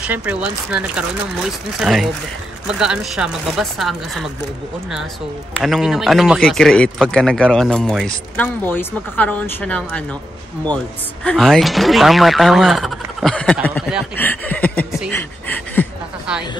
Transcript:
Siyempre, once na nagkaroon ng moist dun sa loob, mag-aano siya, magbabasa hanggang sa magbuo-buo na. So, anong makikreate pagka nagkaroon ng moist? Ng moist, magkakaroon siya ng ano, molds. Ay, tama, tama. Tama pala. Same. Nakakain ko.